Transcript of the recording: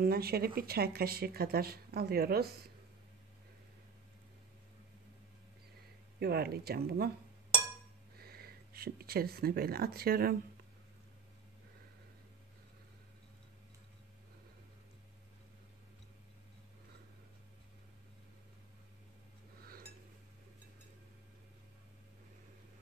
Bundan şöyle bir çay kaşığı kadar alıyoruz. Yuvarlayacağım bunu. Şunun içerisine böyle atıyorum.